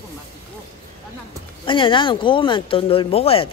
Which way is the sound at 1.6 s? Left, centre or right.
Left.